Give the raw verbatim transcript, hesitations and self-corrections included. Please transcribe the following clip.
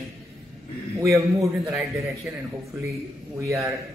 We have moved in the right direction, and hopefully we are.